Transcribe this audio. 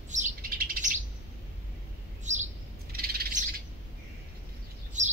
(no speech)